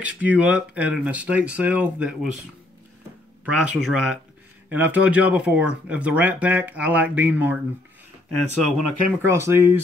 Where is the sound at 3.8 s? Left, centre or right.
Centre.